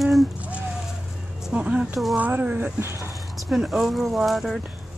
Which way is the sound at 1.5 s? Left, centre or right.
Centre.